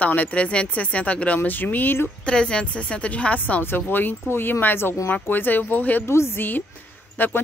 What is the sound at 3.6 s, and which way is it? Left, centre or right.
Speech, left.